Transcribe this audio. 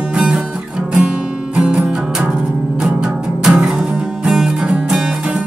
(no speech)